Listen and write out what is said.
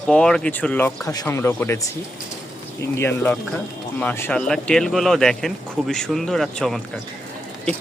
পর কিছু লক্ষা সংগ্রহ করেছি, ইন্ডিয়ান লক্ষা। মাশাআল্লাহ, টেলগুলোও দেখেন খুবই সুন্দর আর চমৎকার।